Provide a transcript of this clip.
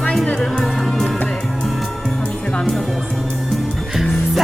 사인회를 하는 장소인데 감히 제가 안 타보았습니다.